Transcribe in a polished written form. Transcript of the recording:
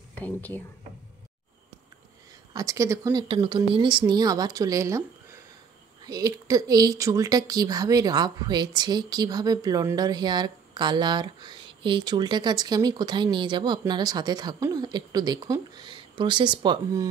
Thank you. আজকে দেখুন একটা নতুন জিনিস নিয়ে আবার চলে এলাম। একটা এই চুলটা কিভাবে রাফ হয়েছে, কিভাবে ব্লন্ডার হেয়ার কালার, এই চুলটাকে আজকে আমি কোথায় নিয়ে যাব আপনারা সাথে থাকুন, একটু দেখুন প্রসেস।